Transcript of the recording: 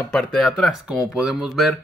La parte de atrás, como podemos ver,